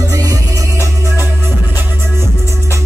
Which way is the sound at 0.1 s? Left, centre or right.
Right.